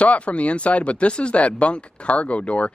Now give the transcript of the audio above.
Saw it from the inside, but this is that bunk cargo door.